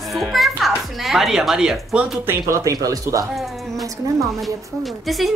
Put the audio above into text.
Super fácil, né? Maria, Maria, quanto tempo ela tem pra ela estudar? Mais que o normal, Maria, por favor. 16